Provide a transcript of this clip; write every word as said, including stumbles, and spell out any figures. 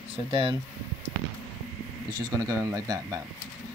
So then it's just gonna go in like that, bam.